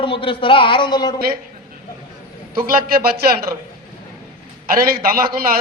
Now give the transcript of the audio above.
ముద్రిస్తారా? 600 note తుగ్లక్కే బచ్చే అంటారు. అరే నీకు ధమాకున్నా.